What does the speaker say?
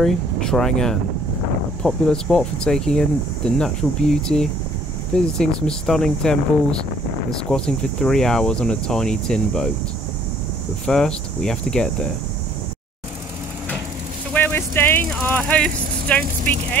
Tràng An, a popular spot for taking in the natural beauty, visiting some stunning temples, and squatting for 3 hours on a tiny tin boat. But first, we have to get there. So where we're staying, our hosts don't speak